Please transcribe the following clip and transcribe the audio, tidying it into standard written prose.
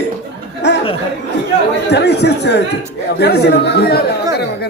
திரைசீல.